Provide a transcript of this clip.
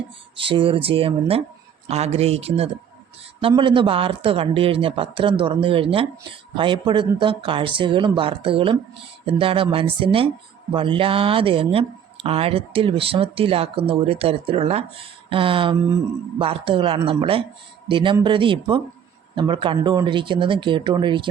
Share ചെയ്യാമെന്ന് ആഗ്രഹിക്കുന്നത്. നമ്മളിന്ന് വാർത്ത കണ്ടു കഴിഞ്ഞാൽ, പത്രം തുറന്നു കഴിഞ്ഞാൽ ഭയപ്പെടുന്ന കാഴ്ചകളും വാർത്തകളും എന്താണ്, മനസ്സിനെ വല്ലാതെ അങ്ങ് ആഴത്തിൽ വിഷമത്തിലാക്കുന്ന ഒരു തരത്തിലുള്ള വാർത്തകളാണ് നമ്മളെ ദിനംപ്രതി ഇപ്പം നമ്മൾ കണ്ടുകൊണ്ടിരിക്കുന്നതും കേട്ടുകൊണ്ടിരിക്കുന്നതും.